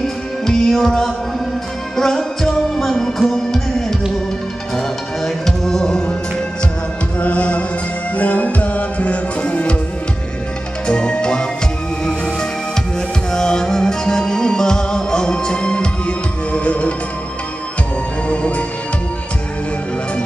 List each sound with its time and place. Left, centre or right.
0.0 s music: centre
7.2 s music: left
10.9 s music: centre
13.3 s music: centre